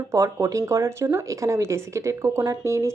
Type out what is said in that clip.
পর কোটিং করার জন্য এখানে আমি ডেসিকেটেড কোকোনাট নিয়ে নিচ্ছি।